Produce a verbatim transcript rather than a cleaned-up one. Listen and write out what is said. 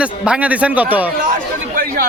ভাঙা দিছেন কত?